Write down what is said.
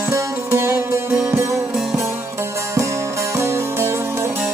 (no speech)